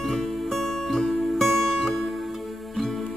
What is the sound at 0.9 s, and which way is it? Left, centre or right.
Music, centre.